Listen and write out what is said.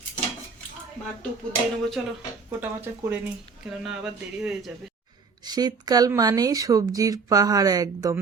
ভাতটা উপর দিয়ে নেবো, চলো কোটা বাচা করে নিই, কেননা আবার দেরি হয়ে যাবে। শীতকাল মানেই সবজির পাহাড় একদম।